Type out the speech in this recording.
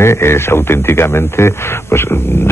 Es auténticamente, pues,